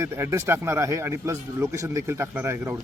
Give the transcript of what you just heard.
Address टाकणार आहे आणि प्लस लोकेशन देखील टाकणार आहे ग्राउंड.